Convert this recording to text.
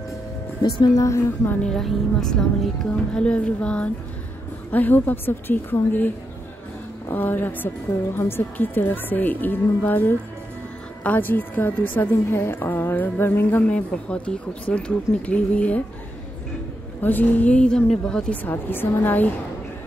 बिस्मिल्लाहिर्रहमानिर्रहीम। अस्सलाम वालेकुम। Hello everyone, I hope आप सब ठीक होंगे और आप सबको हम सब की तरफ से ईद मुबारक। आज ईद का दूसरा दिन है और बर्मिंघम में बहुत ही खूबसूरत धूप निकली हुई है और जी ये ईद हमने बहुत ही सादगी से मनाई।